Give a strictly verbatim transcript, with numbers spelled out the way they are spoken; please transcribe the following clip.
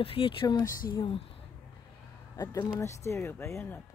The future museum at the monastery of Ayia Napa.